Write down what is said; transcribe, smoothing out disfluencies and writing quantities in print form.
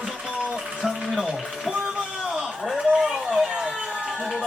성모 장민호 Forever! Forever!